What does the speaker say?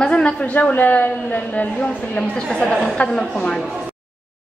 ما زلنا في الجولة اليوم في المستشفى صادق المقدم القمعان.